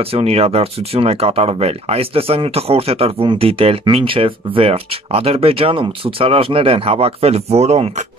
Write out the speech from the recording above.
Իրադարձություն է կատարվել։ Այս տեսանյութը խորհուրդ է տրվում դիտել մինչև վերջ։ Ադրբեջանում ցուցարարներ են հավաքվել, որոնք